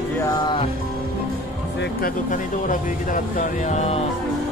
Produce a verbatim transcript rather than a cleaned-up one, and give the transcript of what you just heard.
いやー、せっかくカニ道楽行きたかったのにな。